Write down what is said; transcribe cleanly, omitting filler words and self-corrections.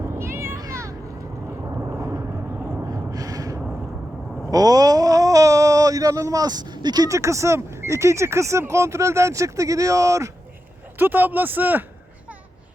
Geliyorum. Oo, inanılmaz. İkinci kısım. İkinci kısım kontrolden çıktı gidiyor. Tut ablası.